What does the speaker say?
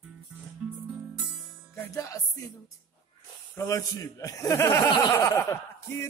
Когда остынут Калачи, бля.